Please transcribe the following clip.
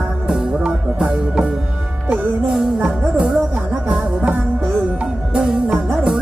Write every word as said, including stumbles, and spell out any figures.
ดูรถไฟดีปีหนึ่งนั่นแล้วดูโลกาลกาอุบานปีหนึ่งนั่นแล้วดู